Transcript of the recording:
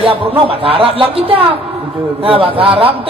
Ya peurunoe bahasa Arab lam kitab. Betul, betul. Nah, bahasa Arab